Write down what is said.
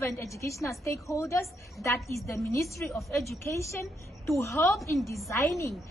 Educational stakeholders, that is the Ministry of Education, to help in designing.